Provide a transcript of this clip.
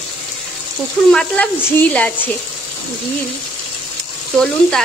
পুকুর মতলব ঝিল আছে, ঝিল। চলুন।